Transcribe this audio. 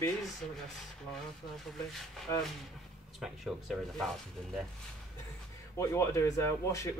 I think that's long enough now probably. Just make sure, because there is 1,000 in there. What you want to do is wash it.